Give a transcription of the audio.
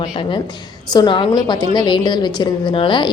மாட்டாங்க. ஸோ நாங்களும் பார்த்திங்கன்னா வேண்டுதல் வச்சுருந்ததுனால.